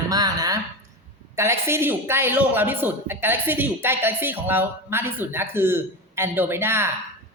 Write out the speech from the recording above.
มากนะ กาแล็กซี่ที่อยู่ใกล้โลกเราที่สุด กาแล็กซี่ที่อยู่ใกล้กาแล็กซี่ของเรามากที่สุดนะคือแอนโดรเมดา